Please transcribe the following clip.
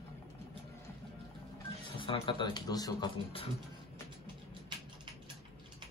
刺さなかった時どうしようかと思った。